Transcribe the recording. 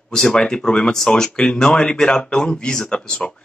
Você vai ter problema de saúde porque ele não é liberado pela Anvisa, tá, pessoal?